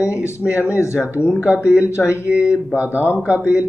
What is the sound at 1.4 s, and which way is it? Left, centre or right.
Speech, right.